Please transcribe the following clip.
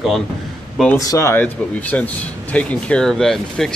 On both sides, but we've since taken care of that and fixed.